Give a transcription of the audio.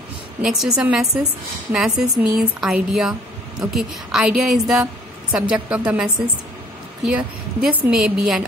Next is a message. Message means idea. Okay, idea is the subject of the message. Clear? This may be an